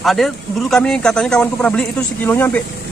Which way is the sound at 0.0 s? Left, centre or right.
Centre.